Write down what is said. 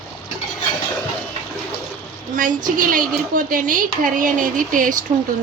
మంచిగా ఇలా ఎగిరిపోతేనే కర్రీ అనేది టేస్ట్ ఉంటుంది.